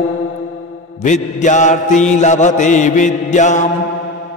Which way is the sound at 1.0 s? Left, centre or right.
Left.